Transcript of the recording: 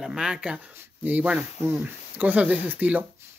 hamaca y bueno, cosas de ese estilo.